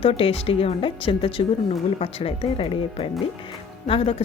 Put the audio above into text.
ఎంతో టేస్టీగా ఉండే చింత చిగురు నువ్వుల పచ్చడి అయితే రెడీ అయిపోయింది. నాకు అదొక.